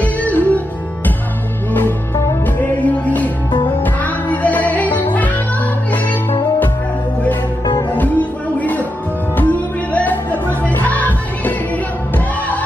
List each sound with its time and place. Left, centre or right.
0.0 s music: centre
1.7 s music: left
7.9 s music: centre